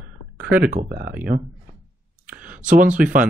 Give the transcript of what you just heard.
Critical value. So once we find